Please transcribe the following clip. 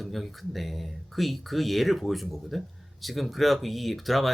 능력이 큰데 그 예를 보여준 거거든. 지금 그래갖고 이 드라마.